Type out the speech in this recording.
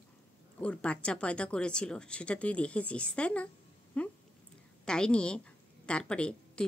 ওর বাচ্চা পয়দা করেছিল, সেটা তুই দেখেছিস, তাই না? তাই নিয়ে তারপরে তুই।